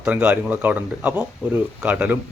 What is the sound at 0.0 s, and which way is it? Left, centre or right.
Speech, centre.